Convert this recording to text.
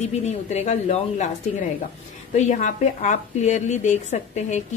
भी नहीं उतरेगा, लॉन्ग लास्टिंग रहेगा। तो यहाँ पे आप क्लियरली देख सकते हैं कि।